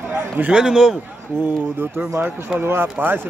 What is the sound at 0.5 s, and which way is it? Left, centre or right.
Speech, centre.